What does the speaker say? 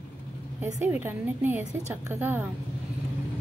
వేసి వీటన్నిటిని వేసి చక్కగా.